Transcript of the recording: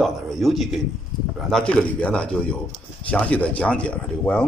呢，说邮寄给你，是吧？那这个里边呢就有详细的讲解了，这个万。